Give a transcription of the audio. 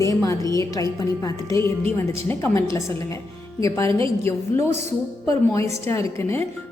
இதே மாதிரியே ட்ரை பண்ணி பார்த்துட்டு எப்படி வந்துச்சுன்னு கமெண்ட்டில் சொல்லுங்கள். இங்கே பாருங்கள், எவ்வளோ சூப்பர் மாய்ஸ்டாக இருக்குன்னு.